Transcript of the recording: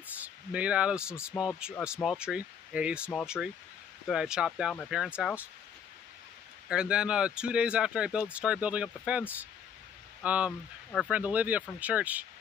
It's made out of a small tree that I chopped down at my parents' house. And then 2 days after I started building up the fence, our friend Olivia from church